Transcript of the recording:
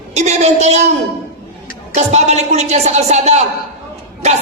Ibebenta yan. Tapos babalik ulit yan sa kalsada.